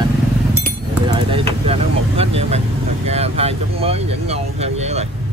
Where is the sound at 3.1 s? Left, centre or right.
Centre.